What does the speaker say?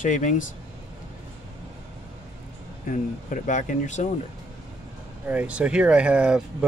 Shavings and put it back in your cylinder. Alright, so here I have